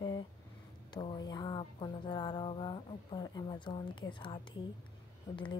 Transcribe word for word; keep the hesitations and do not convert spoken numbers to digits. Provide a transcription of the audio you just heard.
है। तो यहाँ आपको नज़र आ रहा होगा ऊपर अमेज़न के साथ ही।